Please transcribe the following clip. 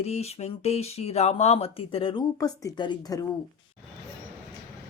ಗಿರೀಶ್, ವೆಂಕಟೇಶ್, ಶ್ರೀರಾಮ ಮತ್ತಿತರರು ಉಪಸ್ಥಿತರಿದ್ದರು.